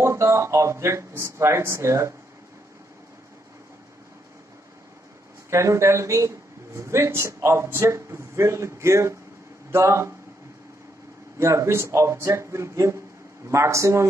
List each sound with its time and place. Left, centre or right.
0.0 s speech: right
5.5 s speech: right
11.3 s speech: right